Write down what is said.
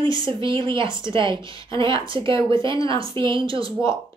Severely yesterday, and I had to go within and ask the angels what